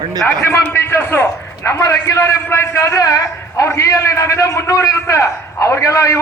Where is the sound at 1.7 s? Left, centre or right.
Left.